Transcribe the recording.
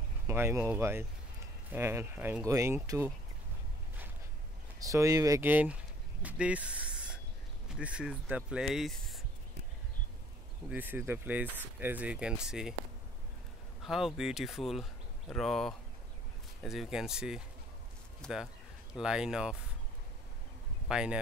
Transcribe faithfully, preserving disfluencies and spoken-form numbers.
My mobile, and I'm going to show you again this. This is the place. This is the place, as you can see how beautiful raw, as you can see the line of pineapple.